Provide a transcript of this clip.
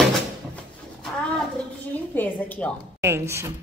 Ah, produto de limpeza aqui, ó. Gente,